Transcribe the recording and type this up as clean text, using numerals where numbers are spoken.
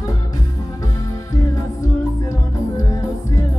Cielo azul, cielo nublado, cielo.